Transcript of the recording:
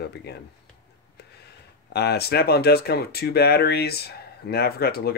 Up again. Snapon does come with two batteries. Now I forgot to look